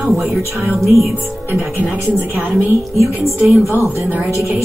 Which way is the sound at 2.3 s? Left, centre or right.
Centre.